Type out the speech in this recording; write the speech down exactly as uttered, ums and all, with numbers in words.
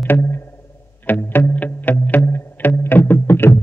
(no speech)